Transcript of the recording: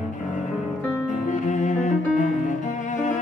(no speech)